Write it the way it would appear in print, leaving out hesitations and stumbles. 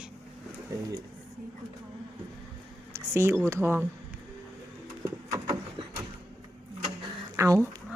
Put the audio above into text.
สีอูทอง เอา